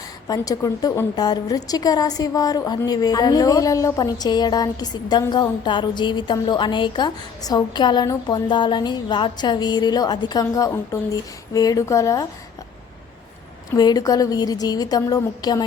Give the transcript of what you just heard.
పంచుకుంటూ ఉంటారు. వృశ్చిక రాశి వారు అన్ని వేళల్లో పని చేయడానికి సిద్ధంగా ఉంటారు. జీవితంలో అనేక సౌఖ్యాలను పొందాలని వాంఛ వీరిలో అధికంగా ఉంటుంది. వేడుకలు వీరి జీవితంలో ముఖ్యమైన.